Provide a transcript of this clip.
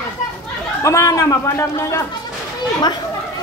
Mama, nama pandamnya ya. Mah.